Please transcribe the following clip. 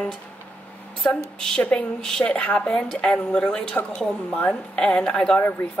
And some shipping shit happened and literally took a whole month, and I got a refund.